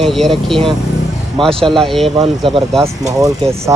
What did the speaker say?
ये रखी हैं माशाल्लाह A1 ज़बरदस्त माहौल के साथ।